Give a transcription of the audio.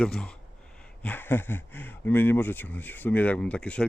Ze mną. On mnie nie może ciągnąć. W sumie jakbym takie szelki.